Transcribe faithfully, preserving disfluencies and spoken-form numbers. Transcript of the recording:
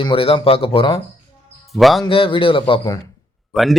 முறை தான் பார்க்க போகிறோம். வாங்க, வீடியோவில் பார்ப்போம். வண்டி.